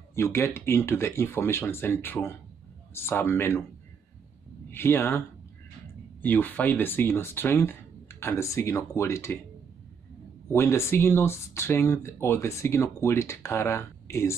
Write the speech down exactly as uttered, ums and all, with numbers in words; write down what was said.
You get into the Information Central sub menu. Here you find the signal strength and the signal quality. When the signal strength or the signal quality color is